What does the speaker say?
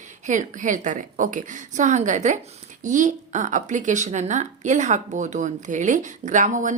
ಹೇಳ್ತಾರೆ. Okay, so ಹಾಗಾದರೆ ಈ ಅಪ್ಲಿಕೇಶನನ್ನು ಎಲ್ಲಿ ಹಾಕ್ಬೋದು ಅಂತ ಹೇಳಿ ಗ್ರಾಮವನ್ನು.